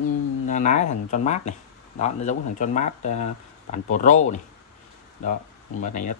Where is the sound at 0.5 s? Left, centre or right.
Centre.